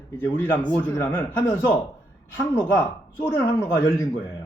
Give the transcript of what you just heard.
이제 우리랑 우호적이라는 하면서 항로가 소련 항로가 열린 거예요.